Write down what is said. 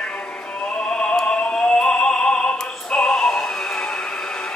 Jurnata 'e sole.